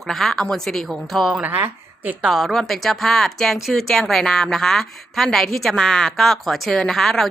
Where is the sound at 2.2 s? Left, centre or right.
Centre.